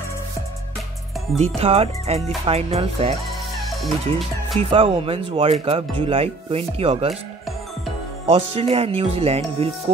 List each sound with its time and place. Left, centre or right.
1.6 s speech: right
3.5 s music: centre
4.6 s speech: right
8.3 s speech: right